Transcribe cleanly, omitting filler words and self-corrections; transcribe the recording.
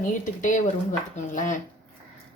நீர்த்துக்கிட்டே வரும்னு பார்த்துக்கோங்களேன்.